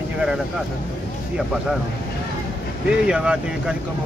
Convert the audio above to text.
Llegar a la casa, sí, ya pasaron. Sí, ya va a tener casi como